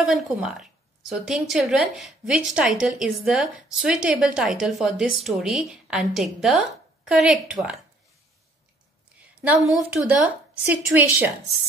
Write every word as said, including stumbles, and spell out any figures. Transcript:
Shravan Kumar. So think children, which title is the suitable title for this story and take the correct one. Now move to the situations.